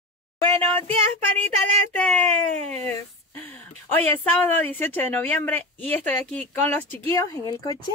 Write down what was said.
Buenos días, panitaletes. Hoy es sábado 18 de noviembre y estoy aquí con los chiquillos en el coche.